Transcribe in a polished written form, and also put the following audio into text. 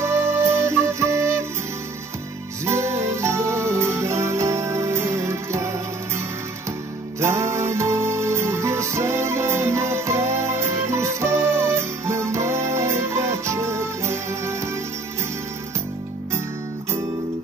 Odi ti, zvijezdo daleka, tamo gdje sama na pragu svome majka čeka.